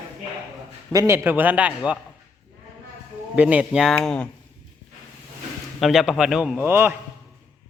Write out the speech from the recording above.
เบนเน็ตเพิ่นบ่ทันได้บ่ เบนเน็ตยัง น้ำยาปรับผ้านุ่ม โอ้ย